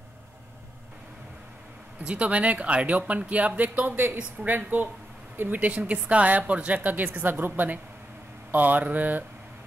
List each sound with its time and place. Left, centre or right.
2.0 s speech: right
3.9 s speech: right